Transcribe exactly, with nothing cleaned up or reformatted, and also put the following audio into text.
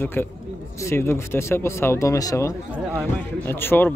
Сивду гуфтеса, бо савдо мешавад. Чор.